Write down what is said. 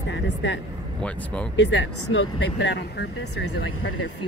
That is that white smoke? Is that smoke that they put out on purpose, or is it like part of their fuel?